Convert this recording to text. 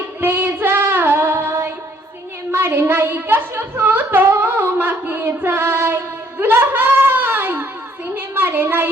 দেখতে যাই, সিনেমার নায়িকা শুধু তোমাকে চাই। দুলাভাই, সিনেমার।